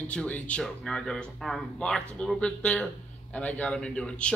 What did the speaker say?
Into a choke. Now I got his arm locked a little bit there, and I got him into a choke.